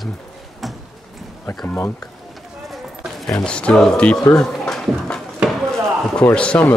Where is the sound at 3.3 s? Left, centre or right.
Centre.